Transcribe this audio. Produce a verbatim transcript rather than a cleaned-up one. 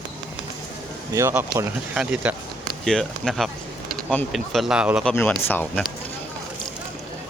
นี่ก็คนค่อนข้างที่จะเยอะนะครับ เพราะมันเป็น first round แล้วก็เป็นวันเสาร์นะ